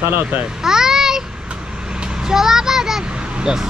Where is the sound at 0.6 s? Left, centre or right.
Centre.